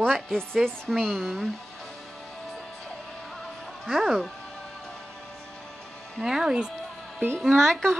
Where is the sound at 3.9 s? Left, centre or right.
Centre.